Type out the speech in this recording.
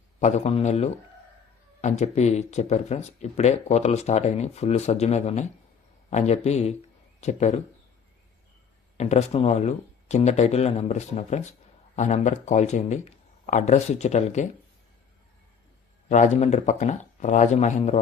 11 నెలలు అని చెప్పి చెప్పారు ఫ్రెండ్స్. ఇప్పుడే కోతలు స్టార్ట్ అయినాయి, ఫుల్ సజ్జ మీద ఉన్నాయి అని చెప్పి చెప్పారు. ఇంట్రెస్ట్ ఉన్న వాళ్ళు కింద టైటిల్లో నెంబర్ ఇస్తున్నా ఫ్రెండ్స్, ఆ నెంబర్కి కాల్ చేయండి. అడ్రస్ వచ్చేటలకి రాజమండ్రి పక్కన రాజమహేంద్ర.